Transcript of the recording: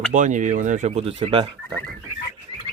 Бурбонів, і вони вже будуть себе так.